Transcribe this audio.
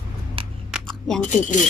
ยังติดอยู่